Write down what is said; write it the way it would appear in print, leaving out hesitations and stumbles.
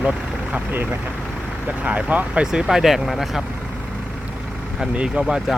รถผมขับเองนะฮะ จะขายเพราะไปซื้อป้ายแดงมานะครับ คันนี้ก็ว่าจะ